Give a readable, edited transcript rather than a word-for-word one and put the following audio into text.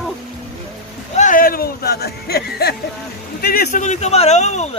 Olha ele, moçada. Não tem nem suco de camarão, moçada.